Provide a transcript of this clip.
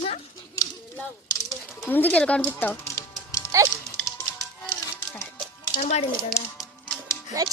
ముందుకెళ్ళి కనిపిస్తావు. కనబడింది కదా.